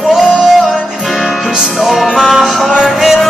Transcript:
One who stole my heart and